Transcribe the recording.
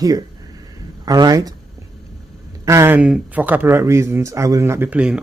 Here. All right. And for copyright reasons, I will not be playing